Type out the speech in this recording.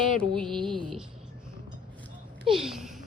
로이.